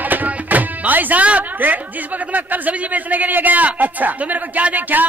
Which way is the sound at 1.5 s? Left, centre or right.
Right.